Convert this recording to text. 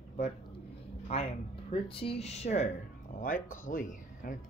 But I am pretty sure, likely,